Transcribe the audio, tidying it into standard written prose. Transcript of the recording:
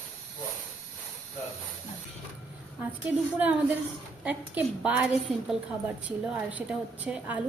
আজকে দুপুরে আমাদের একেবারে সিম্পল খাবার ছিল, আর সেটা হচ্ছে আলু।